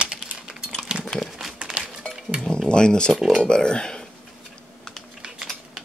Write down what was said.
Okay, I'll line this up a little better.